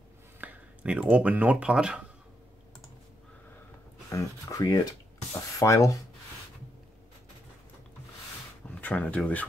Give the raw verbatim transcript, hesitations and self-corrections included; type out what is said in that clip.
You need to open Notepad and create a file. I'm trying to do this.